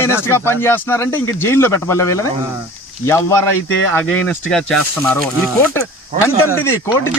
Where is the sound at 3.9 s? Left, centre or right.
Centre.